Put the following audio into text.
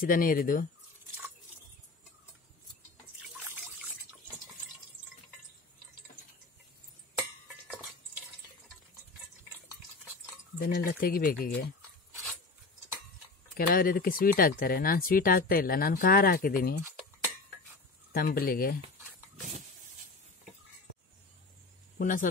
ನೀರಿದು. ಇದನ್ನೆಲ್ಲ ತೆಗಿಬೇಕೀಗ. ಕೆಲವರು ಇದಕ್ಕೆ ಸ್ವೀಟ್ ಹಾಕ್ತಾರೆ, ನಾನು ಸ್ವೀಟ್ ಹಾಕ್ತಾ ಇಲ್ಲ, ನಾನು ಖಾರ ಹಾಕಿದ್ದೀನಿ ತಂಬುಲಿಗೆ. ಪುನಃ ಸ್ವಲ್ಪ.